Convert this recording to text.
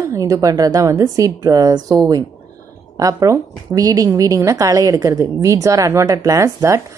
இது பண்ணுறது தான் வந்து சீட் சோவிங். அப்புறம் வீடிங்னா களை எடுக்கிறது. Weeds are unwanted plants that